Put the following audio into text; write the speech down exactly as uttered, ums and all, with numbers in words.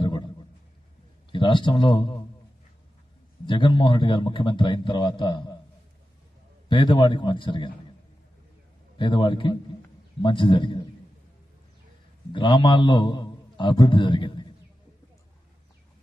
కూడా ఈ రాష్ట్రంలో జగన్మోహన్ రెడ్డి గారు ముఖ్యమంత్రి అయిన తర్వాత పేదవాడికి మంచి జరిగింది, పేదవాడికి మంచి జరిగింది, గ్రామాల్లో అభివృద్ధి జరిగింది.